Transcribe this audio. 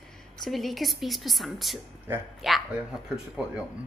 Så vi lige kan spise på samme tid. Ja. Ja. Og jeg har pølsebrød i ovnen.